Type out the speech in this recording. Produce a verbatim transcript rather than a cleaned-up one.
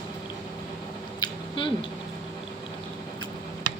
Hmm.